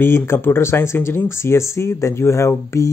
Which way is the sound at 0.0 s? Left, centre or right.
Left.